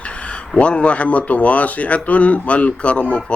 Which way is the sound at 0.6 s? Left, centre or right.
Left.